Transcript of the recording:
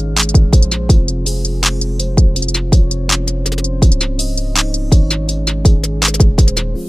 (no speech)